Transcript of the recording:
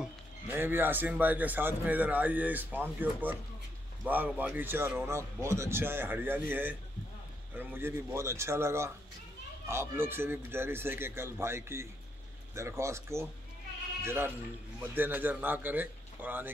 मैं भी आसिम भाई के साथ में इधर आई है इस फार्म के ऊपर। बाग बागीचा रौनक बहुत अच्छा है, हरियाली है और मुझे भी बहुत अच्छा लगा। आप लोग से भी गुजारिश है कि कल भाई की दरख्वास्त को ज़रा मद्देनज़र ना करें और आने।